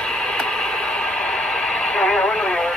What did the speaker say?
Buenos días.